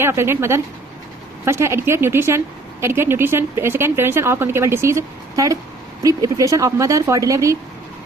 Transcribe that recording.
Of pregnant mother. First है adequate nutrition, second prevention of communicable disease, third preparation of mother for delivery.